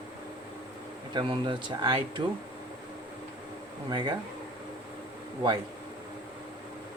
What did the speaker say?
এটার মধ্যে হচ্ছে I2 omega Y.